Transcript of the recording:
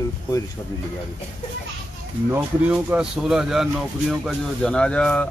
कोई रिश्वत नहीं ली जा रही। नौकरियों का 16,000 नौकरियों का जो जनाजा।